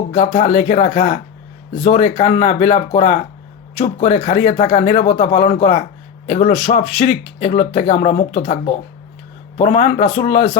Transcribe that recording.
গাথা লিখে রাখা, জোরে কান্না বিলাপ করা, চুপ করে খাড়িয়ে থাকা, নীরবতা পালন করা, এগুলো সব শিরিক। এগুলোর থেকে আমরা মুক্ত থাকব। প্রমাণ রাসূলুল্লাহ।